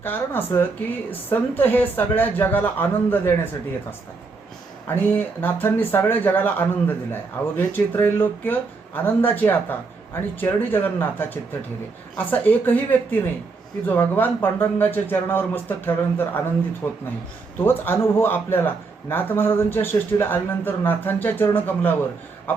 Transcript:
कारण असं की संत हे सगळ्या जगाला आनंद देण्यासाठी येत असतात आणि नाथांनी सगळ्या जगाला आनंद दिला आहे. अवघेचे त्रैलोक्य आनंदाचे आता आणि चरणी जगन्नाथा चित्त ठेले. असा एकही व्यक्ती नाही की जो भगवान पांडुरंगाच्या चरणावर मस्तक ठेवल्यानंतर आनंदित होत नाही. तोच अनुभव आपल्याला नाथ महाराजांच्या षष्टीला आल्यानंतर नाथांच्या चरणकमलावर.